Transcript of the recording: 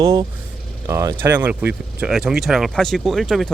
차량을 전기 차량을 파시고 1.2